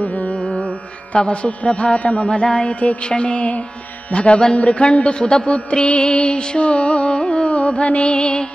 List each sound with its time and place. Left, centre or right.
0.0 s carnatic music: left
1.1 s a man's voice: left
2.8 s a man's voice: left
4.6 s music: left